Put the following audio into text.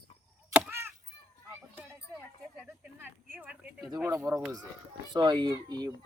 ఇది కూడా బుర్రగోసే. సో ఈ